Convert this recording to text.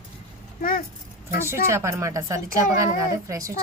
Fresh చేప అనమాట, సద్ది చేప కానీ కాదు, ఫ్రెష్.